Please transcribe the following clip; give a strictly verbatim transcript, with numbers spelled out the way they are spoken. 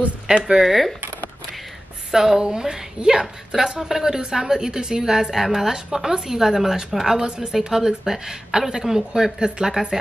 Ever. So yeah, so that's what I'm gonna go do. So I'm gonna either see you guys at my lash appointment. I'm gonna see you guys at my lash appointment. I was gonna say Publix, but I don't think I'm gonna record because, like I said,